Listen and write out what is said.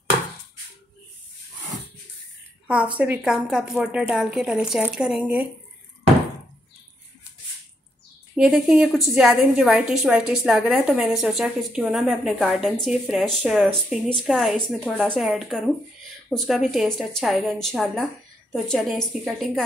Half से भी कम cup water डाल के पहले चेक करेंगे। ये देखिए, ये कुछ ज़्यादा ही मुझे वाइटिश वाइटिश लग रहा है, तो मैंने सोचा कि क्यों ना मैं अपने गार्डन से फ्रेश स्पिनच का इसमें थोड़ा सा ऐड करूं, उसका भी टेस्ट अच्छा आएगा इंशाल्लाह। तो चलें इसकी कटिंग।